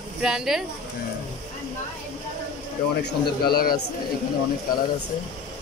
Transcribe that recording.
ব্র্যান্ডের। হ্যাঁ, এটা অনেক সুন্দর কালার আছে, এখানে অনেক কালার আছে।